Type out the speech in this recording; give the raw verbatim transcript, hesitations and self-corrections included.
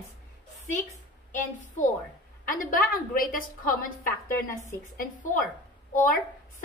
six and four. Ano ba ang greatest common factor ng six and four? Or,